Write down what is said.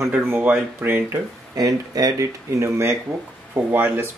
Mobile printer and add it in a MacBook for wireless.